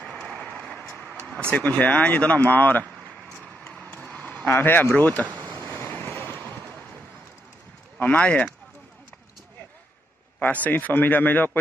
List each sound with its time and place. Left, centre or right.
0.3 s vehicle: left
1.5 s speech: left
3.8 s a sound: left
4.5 s speech: left
4.9 s a sound: left
8.0 s speech: left
10.4 s speech: left